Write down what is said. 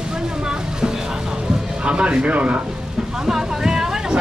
分了吗？蛤蟆你没有拿？蛤蟆。对啊。